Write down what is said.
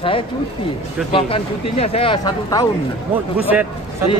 Saya cuti. Bahkan cutinya saya 1 tahun. Buset, 1